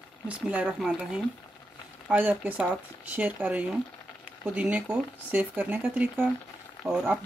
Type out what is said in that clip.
बिस्मिल्लाहिर्रहमानिर्रहीम। आज आपके साथ शेयर कर रही हूँ पुदीने को सेव करने का तरीका और आप।